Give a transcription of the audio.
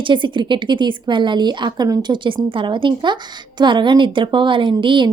చేసి క్రికెట్కి తీసుకువెళ్ళాలి. అక్కడ నుంచి వచ్చేసిన తర్వాత ఇంకా త్వరగా నిద్రపోవాలండి.